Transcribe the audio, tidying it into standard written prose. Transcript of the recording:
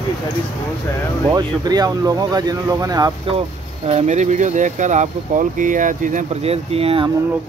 Response है। बहुत शुक्रिया उन लोगों का जिन लोगों ने आपको मेरी वीडियो देखकर आपको कॉल की है, चीज़ें परचेज़ की हैं। हम उन लोग।